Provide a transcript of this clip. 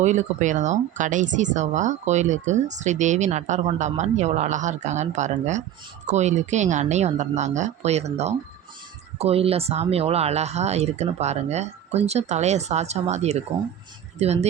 கோயிலுக்கு போயிருந்தோம். கடைசி செவ்வாய் கோயிலுக்கு ஸ்ரீ தேவி நட்டார்கொண்ட அம்மன் எவ்வளோ அழகாக இருக்காங்கன்னு பாருங்கள். கோயிலுக்கு எங்கள் அண்ணியும் வந்திருந்தாங்க, போயிருந்தோம். கோயிலில் சாமி எவ்வளோ அழகாக இருக்குன்னு பாருங்கள். கொஞ்சம் தலையை சாய்ச்ச மாதிரி இருக்கும். இது வந்து.